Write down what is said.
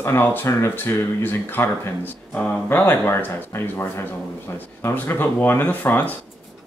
An alternative to using cotter pins. But I like wire ties. I use wire ties all over the place. I'm just going to put one in the front.